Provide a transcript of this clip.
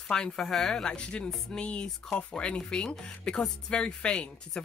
Fine for her, like she didn't sneeze, cough or anything, because it's very faint. It's a